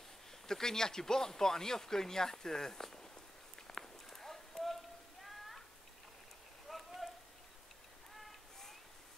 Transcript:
Dan kun je niet echt je bochten pakken, niet? Of kun je niet echt...